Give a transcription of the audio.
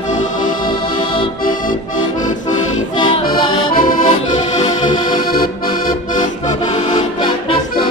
(no speech)